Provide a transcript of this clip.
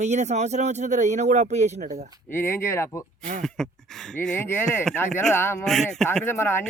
ఈయన సంవత్సరం వచ్చిన తర్వాత ఈయన కూడా అప్పు చేసినట్టుగా. ఈయన ఏం చేయలే అప్పు, ఈయన ఏం చేయలే, నాకు తెలియదా? కాంగ్రెస్ మరి అన్ని.